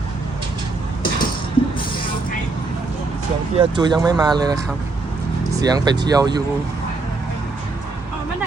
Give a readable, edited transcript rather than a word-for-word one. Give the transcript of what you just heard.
เสียงพี่อาจูยังไม่มาเลยนะครับ เสียงไปเที่ยวอยู่ อ๋อมัน